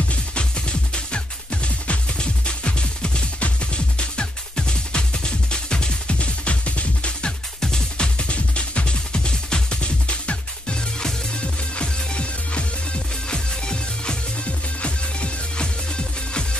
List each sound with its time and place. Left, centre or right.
0.1 s music: left